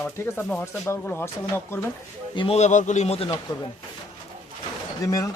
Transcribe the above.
ঠিক আছে, আপনি হোয়াটসঅ্যাপ ব্যবহার করলে হোয়াটসঅ্যাপে নক করবেন, ইমো ব্যবহার করলে ইমোতে নক করবেন। যে মেরুন।